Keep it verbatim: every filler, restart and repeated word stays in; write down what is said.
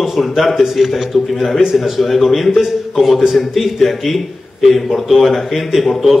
Consultarte si esta es tu primera vez en la ciudad de Corrientes, cómo te sentiste aquí eh, por toda la gente, por todos.